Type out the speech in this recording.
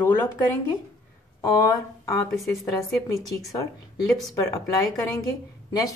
Roll up करेंगे और आप इसे इस तरह से अपनी चीक्स और लिप्स पर अप्लाई करेंगे।